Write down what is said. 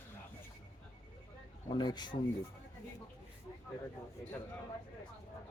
অনেক সুন্দর।